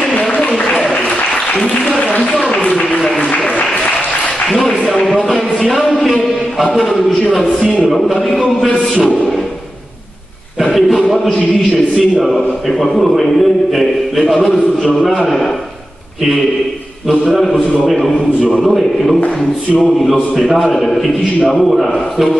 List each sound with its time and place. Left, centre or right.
0.7 s applause: centre
2.5 s a sound: left
4.5 s a sound: centre
7.6 s a man's voice: centre
10.6 s a man's voice: centre
17.3 s a man's voice: centre